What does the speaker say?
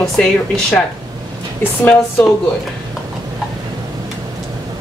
Say Ishak. It smells so good.